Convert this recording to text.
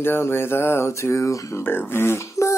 Down without you.